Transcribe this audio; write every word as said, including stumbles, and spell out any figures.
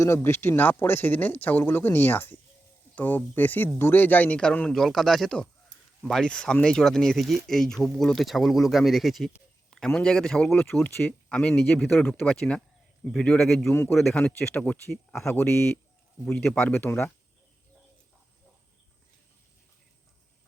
বৃষ্টি না পড়ে সেদিনে ছাগলগুলোকে নিয়ে আসি। তো বেশি দূরে যাইনি, কারণ জল কাদা আছে তো, বাড়ির সামনেই চড়াতে নিয়ে এসেছি। এই ঝোপগুলোতে ছাগলগুলোকে আমি রেখেছি। এমন জায়গাতে ছাগলগুলো চড়ছে, আমি নিজে ভিতরে ঢুকতে পারছি না। ভিডিওটাকে জুম করে দেখানোর চেষ্টা করছি, আশা করি বুঝতে পারবে তোমরা।